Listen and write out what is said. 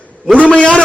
முழுமையான.